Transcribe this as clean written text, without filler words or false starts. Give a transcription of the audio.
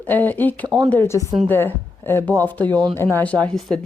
İlk 10 derecesinde bu hafta yoğun enerjiler hissediliyor.